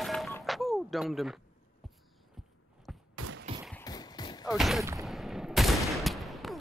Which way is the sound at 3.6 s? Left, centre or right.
Centre.